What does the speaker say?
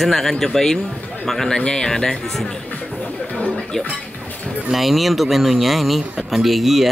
Saya akan cobain makanannya yang ada di sini. Yuk. Nah, ini untuk menunya, ini Mandiagi ya.